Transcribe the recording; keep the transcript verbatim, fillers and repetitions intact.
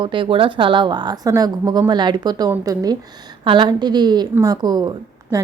కూడా చాలా వాసన గుమగుమలాడిపోతూ ఉంటుంది. అలాంటిది మాకు.